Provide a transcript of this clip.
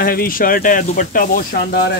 Heavy shirt है, दुपट्टा बहुत शानदार है।